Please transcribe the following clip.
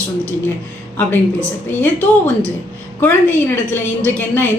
வந்துட்டீங்களே அப்படின்னு பேசுறது. ஏதோ ஒன்று குழந்தையின் இடத்துல இன்றைக்கு என்ன